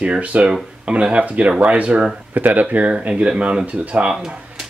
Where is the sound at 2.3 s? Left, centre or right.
Right.